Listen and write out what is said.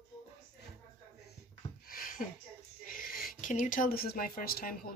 Can you tell this is my first time holding?